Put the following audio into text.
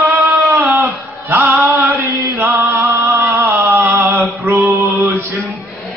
ക്രൂശിൻ.